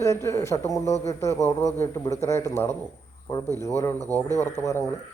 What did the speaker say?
എന്നിട്ട് ഷർട്ടും മുണ്ടൊക്കെ ഇട്ട് പൗഡറൊക്കെ ഇട്ട് മിടുക്കനായിട്ട് നടന്നു, കുഴപ്പമില്ല. ഇതുപോലെയുള്ള കോമഡി വർത്തമാനങ്ങൾ.